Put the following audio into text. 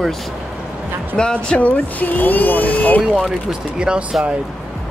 Nacho cheese. All we wanted was to eat outside.